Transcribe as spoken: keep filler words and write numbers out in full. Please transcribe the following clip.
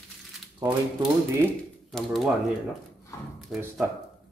Going to the number one here, no? Rheostat.